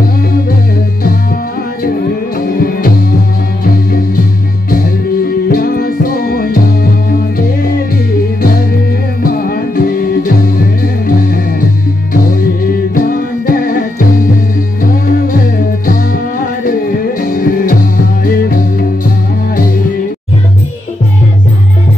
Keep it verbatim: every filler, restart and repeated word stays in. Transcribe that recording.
अवतार।